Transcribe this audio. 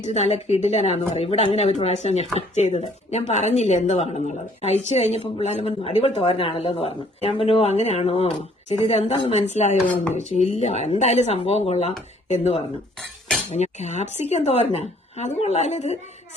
നല്ല കിടിലനാന്ന് പറയും. ഇവിടെ അങ്ങനെ ഒരു പ്രാവശ്യം ഞാൻ ചെയ്തത്. ഞാൻ പറഞ്ഞില്ല എന്തുവാണെന്നുള്ളത്. കഴിച്ചു കഴിഞ്ഞപ്പോ പിള്ളേർ പറഞ്ഞു അടിപൊളി തോരനാണല്ലോ എന്ന് പറഞ്ഞു. ഞാൻ പറഞ്ഞു അങ്ങനെയാണോ, ശരി ഇതെന്താന്ന് മനസ്സിലായോ എന്ന് ചോദിച്ചു. ഇല്ല, എന്തായാലും സംഭവം കൊള്ളാം എന്ന് പറഞ്ഞു. അപ്പൊ ഞാൻ ക്യാപ്സിക്കം തോരനാ, അത് കൊള്ളാലത്.